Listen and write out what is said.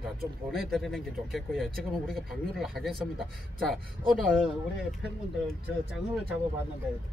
좀 보내드리는 게 좋겠고요. 지금은 우리가 방류를 하겠습니다. 자, 오늘 우리 팬분들 저 장어를 잡아봤는데.